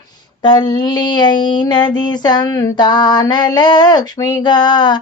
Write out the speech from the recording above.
తల్లి అయినది సంతానలక్ష్మిగా.